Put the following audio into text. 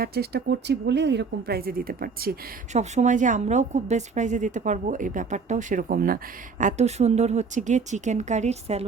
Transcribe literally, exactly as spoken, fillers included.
চেষ্টা করছি বলে এরকম প্রাইসে দিতে পারছি। সব সময় যে আমরাও খুব বেস্ট প্রাইসে দিতে পারবো, এই ব্যাপারটাও সেরকম না। এত সুন্দর হচ্ছে গিয়ে চিকেন কারির।